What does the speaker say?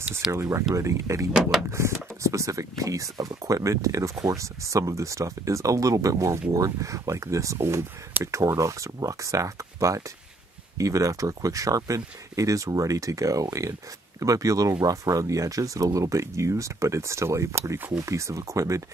Necessarily recommending any one specific piece of equipment, and of course some of this stuff is a little bit more worn, like this old Victorinox rucksack, but even after a quick sharpen, it is ready to go, and it might be a little rough around the edges and a little bit used, but it's still a pretty cool piece of equipment.